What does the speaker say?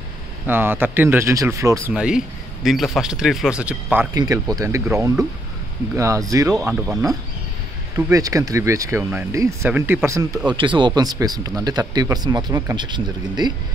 13 residential floors ఉన్నాయి. దీంట్లో first 3 floors వచ్చి పార్కింగ్కి వెళ్ళిపోతాయండి. Ground 0 and 1, 2 BHK and 3 BHK ఉన్నాయండి. 70% వచ్చేసి ఓపెన్ స్పేస్ ఉంటుందండి. 30% మాత్రమే కన్స్ట్రక్షన్ జరిగింది.